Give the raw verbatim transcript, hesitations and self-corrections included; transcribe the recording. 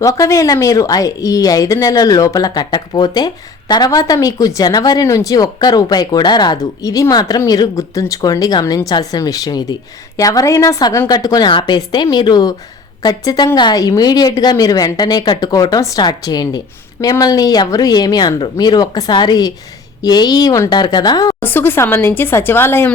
ఒకవేళ మీరు ఈ ఐదు నెలల లోపల కట్టకపోతే తర్వాత మీకు జనవరి నుంచి ఒక్క రూపాయి కూడా రాదు. ఇది మాత్రం మీరు గుర్తుంచుకోండి, గమనించాల్సిన విషయం ఇది. ఎవరైనా సగం కట్టుకొని ఆపేస్తే మీరు ఖచ్చితంగా ఇమీడియట్గా మీరు వెంటనే కట్టుకోవటం స్టార్ట్ చేయండి. మిమ్మల్ని ఎవరు ఏమీ అనరు. మీరు ఒక్కసారి ఏఈ ఉంటారు కదా, హౌస్కు సంబంధించి సచివాలయం.